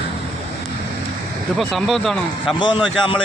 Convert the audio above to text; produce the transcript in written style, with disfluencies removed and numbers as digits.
ഇതിപ്പോൾ സംഭവം എന്താണ്? സംഭവം എന്ന് വെച്ചാൽ നമ്മൾ